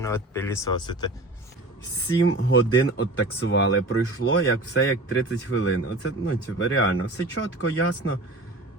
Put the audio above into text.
От пилісосити. 7 годин оттаксували. Пройшло як все як 30 хвилин. Оце, ну, типу, реально, все чітко, ясно.